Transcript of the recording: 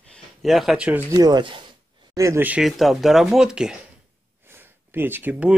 Я хочу сделать следующий этап доработки печки.